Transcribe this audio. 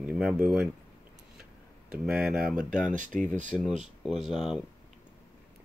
You remember when the man Madonna Stevenson was